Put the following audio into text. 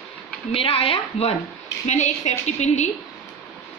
मेरा आया 1। मैंने एक सेफ्टी पिन ली।